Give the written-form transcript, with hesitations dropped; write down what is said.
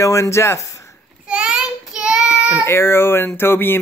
And Jeff. Thank you. And Arrow and Toby and